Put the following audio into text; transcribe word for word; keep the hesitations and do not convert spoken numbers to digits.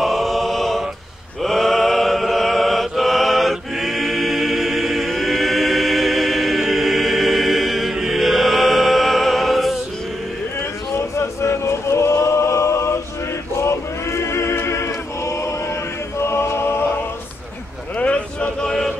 Перетерпів єси. Ісусе, Сину Божий, помилуй нас. Пресвятая.